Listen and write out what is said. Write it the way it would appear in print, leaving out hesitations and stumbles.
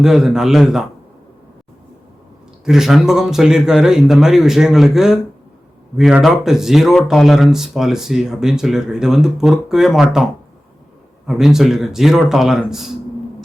அது நல்லது தான். திரு சண்முகம் சொல்லியிருக்காரு, இந்த மாதிரி விஷயங்களுக்கு we adopt zero tolerance policy அப்படின்னு சொல்லியிருக்காரு. இதை வந்து பொறுக்கவே மாட்டோம் அப்படின்னு சொல்லியிருக்காரு. Zero tolerance.